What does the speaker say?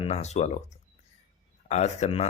हसू आलं होतं. आज त्यांना.